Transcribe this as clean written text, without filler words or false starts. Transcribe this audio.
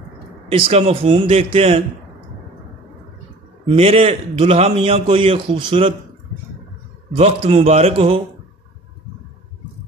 इसका मफहूम देखते हैं। मेरे दुल्हा मियाँ को ये खूबसूरत वक्त मुबारक हो।